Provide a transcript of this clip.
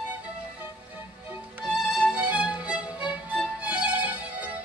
(no speech)